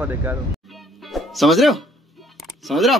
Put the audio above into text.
समझ रहे हो? समझ रहे हो?